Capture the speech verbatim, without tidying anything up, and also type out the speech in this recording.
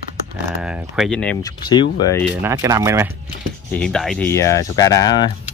À, khoe với anh em chút xíu về ná cái năm em. Thì hiện tại thì Sầu Ca đã.